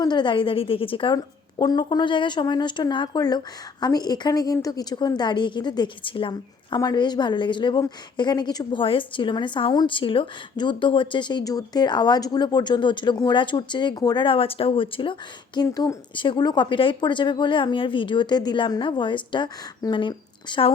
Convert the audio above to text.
ধরে দাঁড়িয়ে দাঁড়িয়ে দেখেছি, কারণ অন্য কোনো জায়গায় সময় নষ্ট না করলেও আমি এখানে কিন্তু কিছুক্ষণ দাঁড়িয়ে কিন্তু দেখেছিলাম। আমার বেশ ভালো লেগেছিলো। এবং এখানে কিছু ভয়েস ছিল, মানে সাউন্ড ছিল, যুদ্ধ হচ্ছে সেই যুদ্ধের আওয়াজগুলো পর্যন্ত হচ্ছিলো, ঘোড়া ছুটছে সেই ঘোড়ার আওয়াজটাও হচ্ছিলো, কিন্তু সেগুলো কপিরাইট পড়ে যাবে বলে আমি আর ভিডিওতে দিলাম না ভয়েসটা, মানে সাউন্ড।